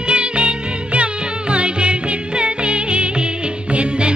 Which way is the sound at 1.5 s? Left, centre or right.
Right.